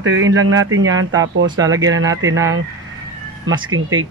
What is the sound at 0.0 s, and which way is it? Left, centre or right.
Speech, right.